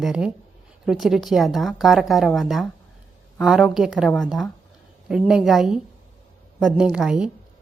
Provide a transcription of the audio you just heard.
ರುಚಿ ರುಚಿಯಾದ, ಖಾರ ಖಾರವಾದ, ಆರೋಗ್ಯಕರವಾದ ಎಣ್ಣೆಗಾಯಿ ಬದನೆಕಾಯಿ.